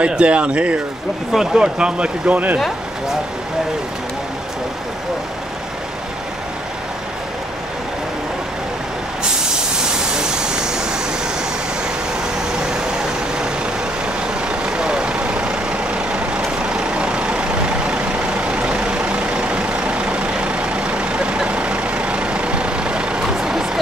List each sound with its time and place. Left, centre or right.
0.0 s speech: right
1.3 s speech: centre; by 2.6 s right
10.1 s vehicle: centre
14.2 s vehicle: centre